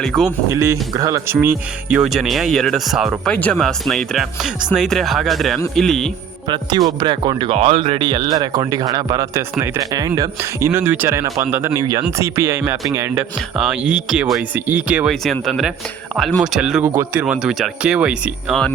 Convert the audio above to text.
ಇಲ್ಲಿ ಗೃಹಲಕ್ಷ್ಮಿ ಯೋಜನೆಯ 2000 ರೂಪಾಯಿ ಜಮಾ ಸ್ನೇಹಿತರೆ. ಸ್ನೇಹಿತರೆ, ಹಾಗಾದರೆ ಇಲ್ಲಿ ಪ್ರತಿಯೊಬ್ಬರ ಅಕೌಂಟಿಗೂ ಆಲ್ರೆಡಿ ಎಲ್ಲರ ಅಕೌಂಟಿಗೆ ಹಣ ಬರುತ್ತೆ ಸ್ನೇಹಿತರೆ. ಆ್ಯಂಡ್ ಇನ್ನೊಂದು ವಿಚಾರ ಏನಪ್ಪ ಅಂತಂದರೆ, ನೀವು NCPI mapping and eKYC. eKYC ಅಂತಂದರೆ ಆಲ್ಮೋಸ್ಟ್ ಎಲ್ರಿಗೂ ಗೊತ್ತಿರುವಂಥ ವಿಚಾರ. KYC.